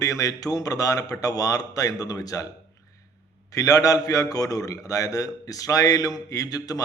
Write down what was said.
ചെയ്യുന്ന ഏറ്റവും പ്രധാനപ്പെട്ട വാർത്ത എന്തെന്ന് വെച്ചാൽ, ഫിലാഡൽഫിയ കോറിഡോറിൽ, അതായത് ഇസ്രായേലും ഈജിപ്തും